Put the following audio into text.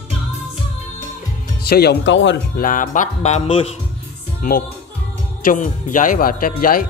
Sử dụng cấu hình là bass 30, một trung giấy và trép giấy.